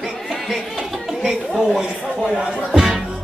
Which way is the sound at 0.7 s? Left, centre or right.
Centre.